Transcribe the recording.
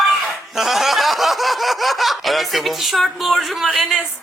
Enes'e bir tişört borcum var Enes.